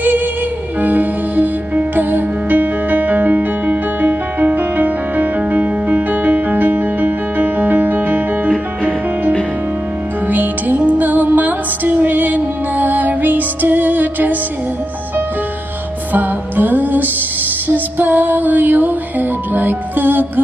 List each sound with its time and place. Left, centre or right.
0.8 s music: right
10.2 s music: right
16.1 s music: right